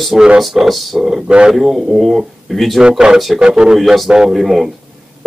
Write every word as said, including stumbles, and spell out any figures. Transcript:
Свой рассказ говорю о видеокарте, которую я сдал в ремонт.